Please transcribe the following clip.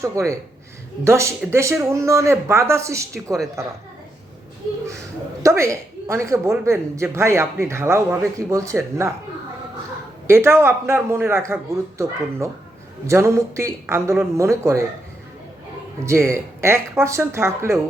করে দেশের উন্নয়নে বাধা সৃষ্টি করে তারা। তবে অনেকে বলবেন যে ভাই আপনি ঢালাওভাবে কি বলছেন? না, এটাও আপনার মনে রাখা গুরুত্বপূর্ণ। জনমুক্তি আন্দোলন মনে করে যে 1% থাকলেও।